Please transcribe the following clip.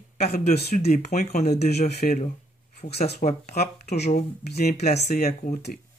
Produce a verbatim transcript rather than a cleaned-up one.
Par-dessus des points qu'on a déjà fait, là. Faut que ça soit propre, toujours bien placé à côté.